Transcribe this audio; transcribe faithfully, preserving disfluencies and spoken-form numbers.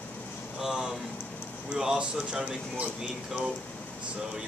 Um, we will also try to make a more lean coat, so you